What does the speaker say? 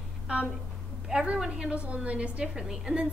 Everyone handles loneliness differently. And then